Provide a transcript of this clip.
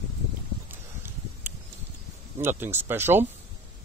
Nothing special.